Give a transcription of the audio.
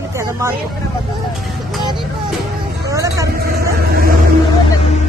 இதமா இருக்கும். எவ்வளோ கம்மி?